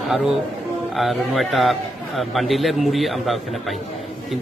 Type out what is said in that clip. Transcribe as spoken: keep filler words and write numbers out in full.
আরও আর নয়টা বান্ডিলের মুড়ি আমরা ওখানে পাই।